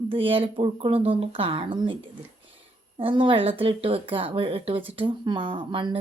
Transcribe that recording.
ഇത് ഇലപ്പുഴുക്കളൊന്നും കാണുന്നില്ല ഇതിൽ. അതൊന്ന് വെള്ളത്തിലിട്ട് വെക്കുക. ഇട്ട് വെച്ചിട്ട് മണ്ണ്.